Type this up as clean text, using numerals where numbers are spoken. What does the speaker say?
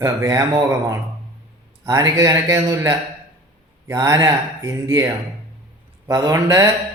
വ്യാമോഹമാണ്. ആനയ്ക്ക് കനക്കൊന്നുമില്ല, ആന ഇന്ത്യയാണ്. അപ്പം അതുകൊണ്ട്